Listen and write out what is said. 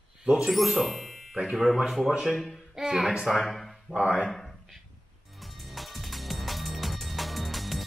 Dolce Gusto. Thank you very much for watching. See you next time. Bye.